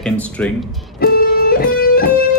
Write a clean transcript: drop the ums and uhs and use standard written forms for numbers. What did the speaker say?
Second string.